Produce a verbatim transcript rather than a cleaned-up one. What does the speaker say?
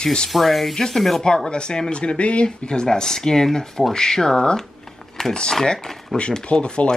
To spray just the middle part where the salmon's gonna be, because that skin for sure could stick. We're just gonna pull the fillet.